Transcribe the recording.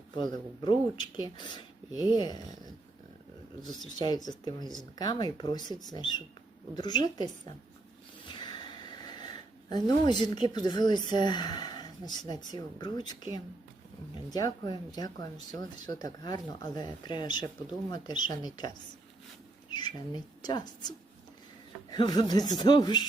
Купили обручки і зустрічаються з тими жінками і просять, знаєш, щоб одружитися. Ну, жінки подивилися, значить, на ці обручки. Дякуємо, дякуємо, все, все так гарно, але треба ще подумати, ще не час. Ще не час. Вони знову ж.